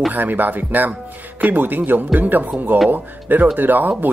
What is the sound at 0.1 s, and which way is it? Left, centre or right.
Speech, right.